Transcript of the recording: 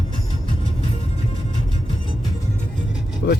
Bu da